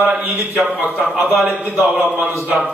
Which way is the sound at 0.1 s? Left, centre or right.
Right.